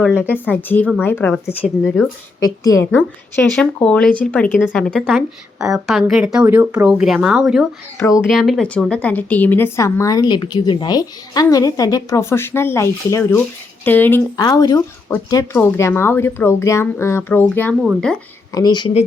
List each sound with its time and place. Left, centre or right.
0.0 s a woman's voice: centre
0.3 s speech: centre
2.6 s a woman's voice: centre
7.9 s speech: centre
8.3 s a woman's voice: centre
18.5 s speech: centre